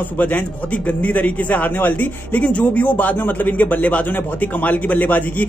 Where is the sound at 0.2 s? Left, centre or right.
Left.